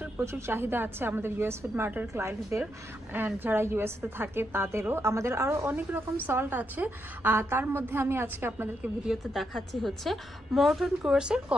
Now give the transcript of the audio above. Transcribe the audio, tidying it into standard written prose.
প্রচুর চাহিদা আছে আমাদের ইউএস ফুড মার্টের ক্লায়েন্টদের অ্যান্ড যারা ইউএসতে থাকে তাদেরও। আমাদের আরও অনেক রকম সল্ট আছে, তার মধ্যে আমি আজকে আপনাদেরকে ভিডিওতে দেখাচ্ছি হচ্ছে মর্টন কুয়ার্সের।